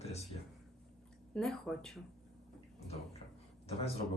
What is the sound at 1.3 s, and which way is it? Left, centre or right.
Speech, centre.